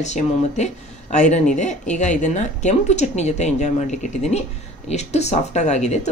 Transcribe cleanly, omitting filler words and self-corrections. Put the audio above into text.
Calcium ಮತ್ತು iron ಇದೆ. ಈಗ ಇದನ್ನು ಕೆಂಪು ಚಟ್ನಿ ಜೊತೆ ಎಂಜಾಯ್ ಮಾಡಲಿಕ್ಕೆ ಇಟ್ಟಿದ್ದೀನಿ. ಎಷ್ಟು ಸಾಫ್ಟಾಗಿದೆ.